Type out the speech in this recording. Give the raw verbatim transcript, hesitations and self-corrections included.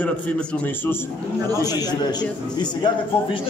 В името на Исус, а ти ще живееш. И сега какво виждаш?